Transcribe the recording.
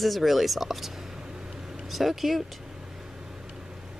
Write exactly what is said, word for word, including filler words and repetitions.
This is really soft. So cute.